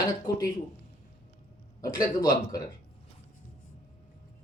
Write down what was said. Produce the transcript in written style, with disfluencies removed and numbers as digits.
જ ખોટી છું, એટલે તું આમ કરે.